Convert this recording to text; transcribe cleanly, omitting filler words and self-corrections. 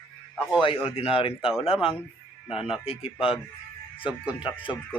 Ako ay ordinaryong tao lamang na nakikipag subcontract.